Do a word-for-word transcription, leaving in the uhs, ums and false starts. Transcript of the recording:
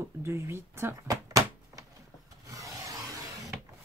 De huit.